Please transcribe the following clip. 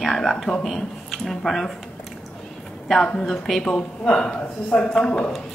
Out about talking in front of thousands of people. No, it's just like Tumblr.